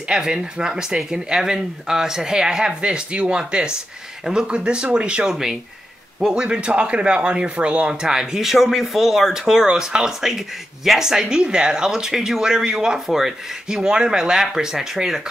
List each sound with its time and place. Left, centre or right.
0.1 s speech: centre
5.3 s speech: centre